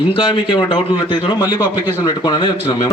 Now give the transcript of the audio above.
ఇంకా మీకు ఏమైనా డౌట్లు ఉన్నట్టు కూడా మళ్ళీ ఒక అప్లికేషన్ పెట్టుకోండి అని వచ్చినాం మేము.